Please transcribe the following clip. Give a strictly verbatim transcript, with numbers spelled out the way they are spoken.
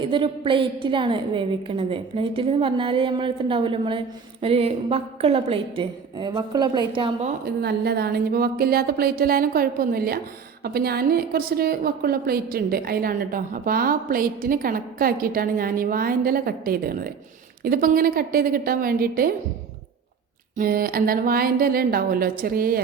ഇതൊരു പ്ലേറ്റിലാണ് വേവിക്കണത്. പ്ലേറ്റിൽ എന്ന് പറഞ്ഞാൽ നമ്മളടുത്തുണ്ടാവുമല്ലോ നമ്മൾ ഒരു വക്കുള്ള പ്ലേറ്റ്. വക്കുള്ള പ്ലേറ്റ് ആകുമ്പോൾ ഇത് നല്ലതാണ്. ഇനിയിപ്പോൾ വക്കില്ലാത്ത പ്ലേറ്റിലായാലും കുഴപ്പമൊന്നുമില്ല. അപ്പോൾ ഞാൻ കുറച്ചൊരു വക്കുള്ള പ്ലേറ്റ് ഉണ്ട്, അതിലാണ് കേട്ടോ. അപ്പോൾ ആ പ്ലേറ്റിന് കണക്കാക്കിയിട്ടാണ് ഞാൻ ഈ വായന്റെ ഇല കട്ട് ചെയ്തത്. ഇതിപ്പോൾ ഇങ്ങനെ കട്ട് ചെയ്ത് കിട്ടാൻ വേണ്ടിയിട്ട് എന്താണ് വായന്റെ ഇല ഉണ്ടാവുമല്ലോ, ചെറിയ.